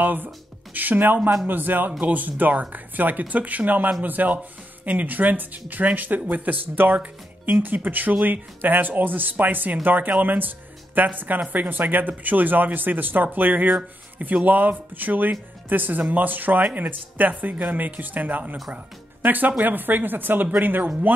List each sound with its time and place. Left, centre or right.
0.0 s speech: right